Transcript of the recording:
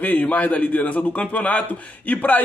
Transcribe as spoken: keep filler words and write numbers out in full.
Vez mais da liderança do campeonato. E para